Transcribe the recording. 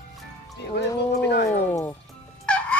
โอ้